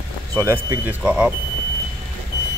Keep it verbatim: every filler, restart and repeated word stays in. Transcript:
So let's pick this car up.